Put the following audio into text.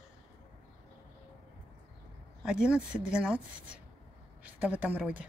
11, 12, что-то в этом роде.